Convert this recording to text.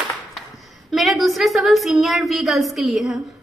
मेरा दूसरा सवाल senior we girls के लिए है।